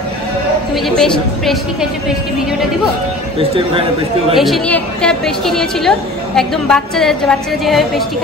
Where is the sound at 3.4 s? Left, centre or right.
Centre.